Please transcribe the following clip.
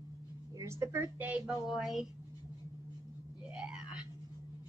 Here's the birthday boy. Yeah.